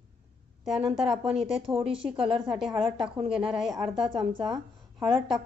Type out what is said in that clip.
त्यानंतर आपण इथे थोडीशी कलरसाठी हळद टाकून घेणार आहे. अर्धा चमचा हळद टाकून.